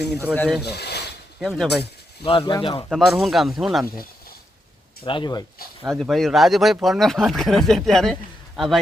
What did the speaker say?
મિત્રો છે. કેમ છે ભાઈ? બસ મજામાં. તમારું શું કામ છે? શું નામ છે? રાજુભાઈ. રાજુભાઈ. રાજુભાઈ ફોનમાં વાત કરે છે ત્યારે આ ભાઈ.